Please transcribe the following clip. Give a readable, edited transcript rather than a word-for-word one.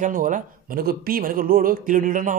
होला। भनेको पी भनेको लोड हो, किलोन्युटनमा।